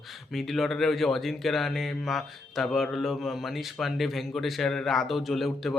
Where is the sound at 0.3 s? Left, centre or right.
Centre.